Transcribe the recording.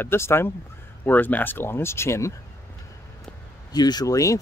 This time, wore his mask along his chin. Usually,